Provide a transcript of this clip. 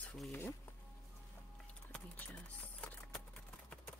For you. Let me just.